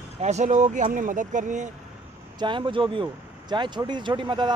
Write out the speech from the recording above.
ऐसे लोगों की हमने मदद करनी है, चाहे वो जो भी हो, चाहे छोटी से छोटी मदद।